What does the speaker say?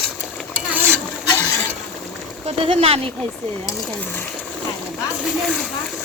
কোথায় নানি খাইছে, আমি খাইনি।